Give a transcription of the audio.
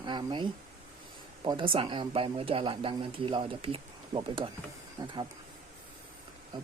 Arm ไหม พอถ้าสั่ง arm ไปมันก็จะหลังดังทันทีเราจะพลิกหลบไปก่อนนะครับ